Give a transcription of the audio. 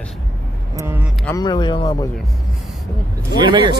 I'm really in love with you. You're gonna make her.